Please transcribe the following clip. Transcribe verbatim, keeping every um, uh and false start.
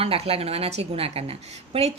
દાખલા ગણવાના છે ગુણાકારના, પણ એ.